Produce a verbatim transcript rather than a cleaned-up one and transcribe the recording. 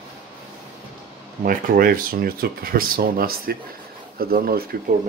Microwaves on YouTube are so nasty. I don't know if people